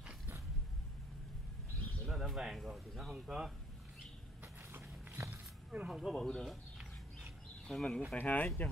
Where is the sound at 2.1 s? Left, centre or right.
Centre.